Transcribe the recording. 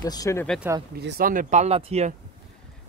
Das schöne Wetter, wie die Sonne ballert hier.